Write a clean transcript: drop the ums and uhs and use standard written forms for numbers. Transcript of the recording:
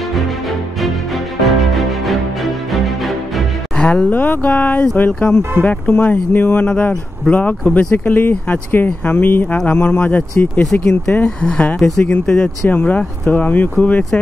Hello guys, welcome back to my new another blog. তো basically আজকে আমি আর আমার মা যাচ্ছি এসি কিনতে। হ্যাঁ, এসি কিনতে যাচ্ছি আমরা। তো আমিও খুব এক্সাইটেড।